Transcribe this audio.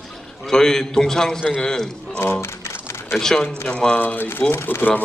저희 동창생은 액션 영화이고 또 드라마.